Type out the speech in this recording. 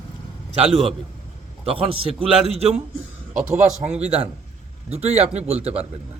চালু হবে, তখন সেকুলারিজম অথবা সংবিধান দুটোই আপনি বলতে পারবেন না।